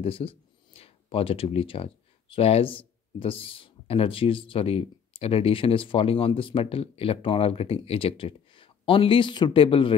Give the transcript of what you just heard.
This is positively charged. So as this energy, sorry, radiation is falling on this metal, electron are getting ejected. Only suitable